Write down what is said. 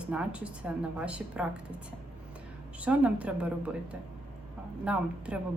Позначуться на вашій практиці. Що нам треба робити? Нам треба